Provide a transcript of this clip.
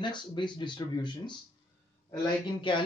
Linux based distributions. Like in Kali.